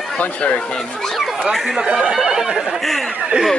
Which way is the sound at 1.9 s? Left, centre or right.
Right.